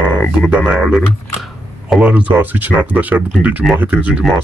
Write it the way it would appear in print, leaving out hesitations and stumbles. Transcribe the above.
Bunu ben ayarlarım. Allah rızası için arkadaşlar, bugün de cuma, hepinizin cuması.